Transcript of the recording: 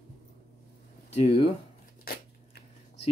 Do.